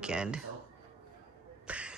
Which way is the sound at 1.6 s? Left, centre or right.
Centre.